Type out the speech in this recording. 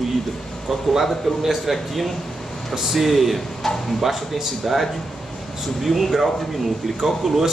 Calculada pelo mestre Aquino para ser em baixa densidade, subir 1 grau por minuto. Ele calculou.